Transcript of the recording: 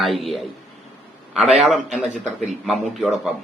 നായികയായി. അടയാളം എന്ന ചിത്രത്തിൽ മമ്മൂട്ടിയോടൊപ്പം.